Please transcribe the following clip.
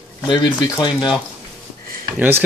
Maybe it'd be clean now. You know, it's